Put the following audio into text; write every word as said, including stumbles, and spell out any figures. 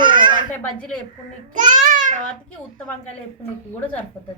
వంకాయ బజ్జీలు వేపుకునేకి, తర్వాతకి ఉత్త వంకాయలు వేపుకునేకి కూడా సరిపోతుంది.